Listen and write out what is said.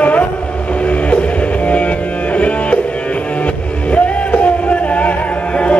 Yeah, woman, I